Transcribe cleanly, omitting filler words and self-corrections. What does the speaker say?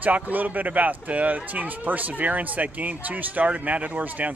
Talk a little bit about the team's perseverance that game two started. Matadors down